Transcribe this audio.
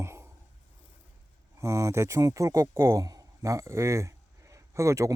대충 풀 꽂고 흙을 조금.